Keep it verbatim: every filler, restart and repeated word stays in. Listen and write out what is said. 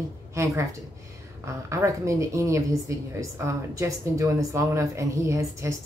Handcrafted. Uh, I recommend any of his videos. Uh, Jeff's been doing this long enough, and he has tested.